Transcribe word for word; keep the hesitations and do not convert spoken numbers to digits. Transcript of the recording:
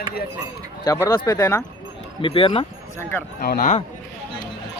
జబర్దస్త్ పెద్దయినా. మీ పేరునా? శంకర్. అవునా?